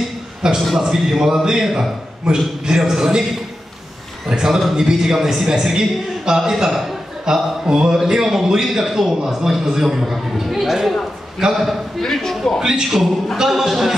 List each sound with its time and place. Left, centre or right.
0.4 s a man's voice: centre
4.3 s a man's voice: centre
12.0 s a man's voice: centre
12.5 s a man's voice: centre